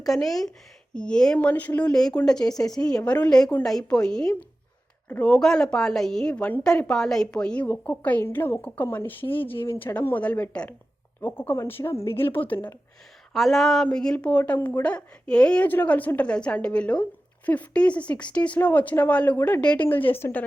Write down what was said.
అందుకనే ఏ మనుషులు లేకుండా చేసేసి, ఎవరూ లేకుండా అయిపోయి, రోగాల పాలయ్యి, ఒంటరి పాలైపోయి ఒక్కొక్క ఇంట్లో ఒక్కొక్క మనిషి జీవించడం మొదలుపెట్టారు. ఒక్కొక్క మనిషిగా మిగిలిపోతున్నారు. అలా మిగిలిపోవటం కూడా ఏ ఏజ్లో కలిసి ఉంటారు తెలుసా అండి వీళ్ళు? 50s, 60sలో వచ్చిన వాళ్ళు కూడా డేటింగ్లు చేస్తుంటారు.